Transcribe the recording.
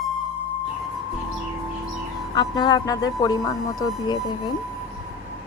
আপনারা আপনাদের পরিমাণ মতো দিয়ে দেবেন।